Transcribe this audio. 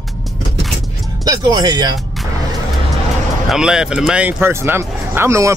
Let's go in here, y'all. I'm laughing. The main person. I'm the one.